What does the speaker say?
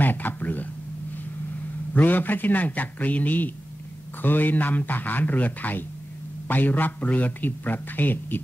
ม่ทัพเรือ เรือพระที่นั่งจักรีนี้ เคยนำทหารเรือไทย ไปรับเรือที่ประเทศอิ